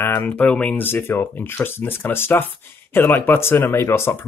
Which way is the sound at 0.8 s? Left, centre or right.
Left.